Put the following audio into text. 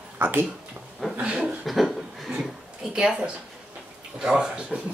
Aquí. ¿Y qué haces? ¿O trabajas?